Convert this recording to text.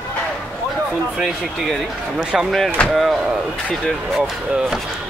Full fresh একটি গাড়ি। আমরা সামনের সিটের অফ।